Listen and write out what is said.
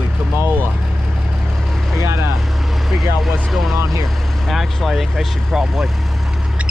Camola. I gotta figure out what's going on here. Actually, I think I should probably